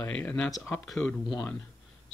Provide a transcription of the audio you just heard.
And that's opcode 1.